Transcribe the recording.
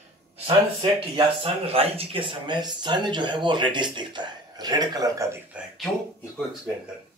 Sunset या sunrise के समय सन जो है वो रेडिश दिखता है, रेड कलर का दिखता है। क्यों, इसको एक्सप्लेन करें।